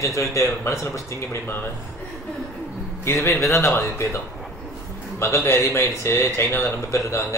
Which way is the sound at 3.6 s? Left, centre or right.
Left.